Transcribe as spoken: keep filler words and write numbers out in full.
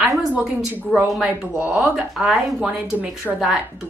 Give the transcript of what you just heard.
I was looking to grow my blog, I wanted to make sure that